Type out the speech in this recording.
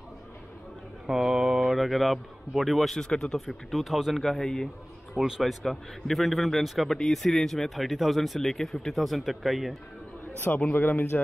और अगर आप body wash use करते हो तो 52,000 का है ये ओल्ड स्पाइस का। Different different brands का, बट इसी रेंज में 30,000 से लेके 50,000 तक का ही है। साबुन वगैरह मिल जाएगा।